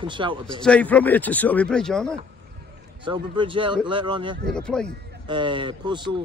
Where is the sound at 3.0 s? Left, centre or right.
Centre.